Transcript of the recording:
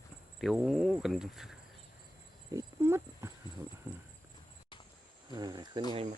เตียวกั๋นหมด คืนนี้ให้มา